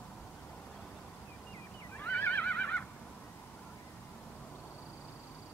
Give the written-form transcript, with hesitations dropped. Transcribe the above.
(no speech)